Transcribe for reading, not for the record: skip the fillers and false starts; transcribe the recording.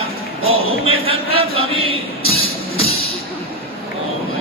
O me está entrando a mí.